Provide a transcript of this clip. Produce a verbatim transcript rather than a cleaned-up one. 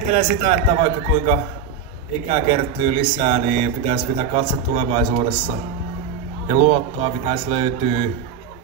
Sitä, että vaikka kuinka ikää kertyy lisää, niin pitäisi pitää katse tulevaisuudessa. Ja luottoa pitäisi löytyä.